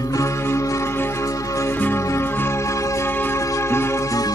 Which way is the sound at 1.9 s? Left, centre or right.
Left.